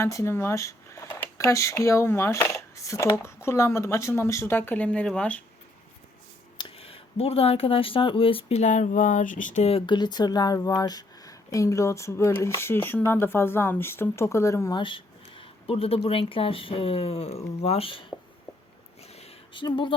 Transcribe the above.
Kantinim var. Kaş yağım var. Stok. Kullanmadım. Açılmamış dudak kalemleri var. Burada arkadaşlar USB'ler var. İşte glitter'lar var. Inglot böyle şundan da fazla almıştım. Tokalarım var. Burada da bu renkler var. Şimdi burada.